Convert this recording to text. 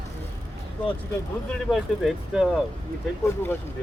이거 지금 non-slip 할 때도 X자 이 데리고 가시면 돼요.